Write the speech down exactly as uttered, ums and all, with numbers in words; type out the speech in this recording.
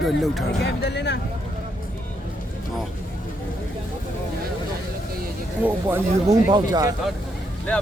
အတွက်လုပ်ထားတာဟောဟိုအပေါ်ရေပုံးပေါက်ကြ။